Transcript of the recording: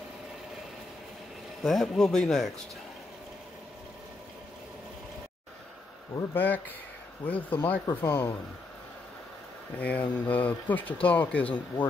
That will be next. We're back with the microphone, and push to talk isn't working.